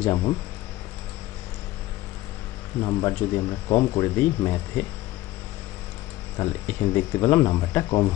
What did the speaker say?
যেমন নাম্বার যদি আমরা কম করে দিই ম্যাথে, তাহলে এখানে দেখতে পেলাম নাম্বারটা কম।